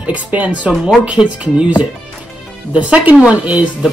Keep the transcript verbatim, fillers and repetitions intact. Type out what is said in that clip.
expand so more kids can use it. The second one is the